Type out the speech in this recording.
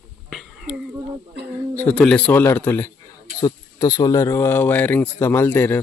So ತುಲೆ solar ತುಲೆ ಸುತ್ತ solar wirings ಮಲ್ದೇರು.